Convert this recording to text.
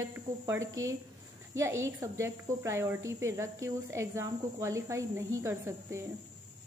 को पढ़ के या एक सब्जेक्ट को प्रायोरिटी पे रख के उस एग्ज़ाम को क्वालिफाई नहीं कर सकते हैं।